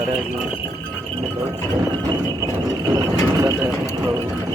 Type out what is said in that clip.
गाड्या घेऊन मी जाऊ. जात आहे आपण हळूहळू.